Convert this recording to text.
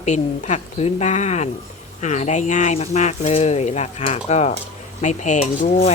เป็นผักพื้นบ้าน หาได้ง่ายมากๆเลย ราคาก็ไม่แพงด้วย